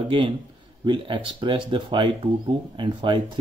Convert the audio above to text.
Again, we'll express the phi 22 and phi